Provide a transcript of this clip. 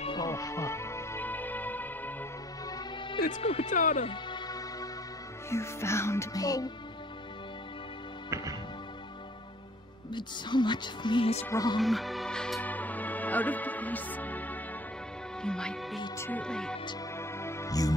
Oh, fuck. It's Cortana. You found me. Oh. But so much of me is wrong. Out of place. You might be too late. You.